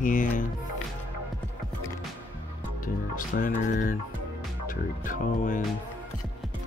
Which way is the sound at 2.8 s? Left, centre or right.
Left.